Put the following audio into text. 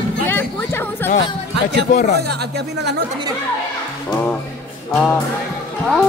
¿Me escuchas un sonido? Cachiporra. Aquí afino las notas, mire.